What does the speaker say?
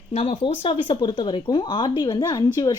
நம்ம போஸ்ட் ஆஃபீஸை பொறுத்த வரைக்கும் ஆர்டி வந்து 5 வருஷம்.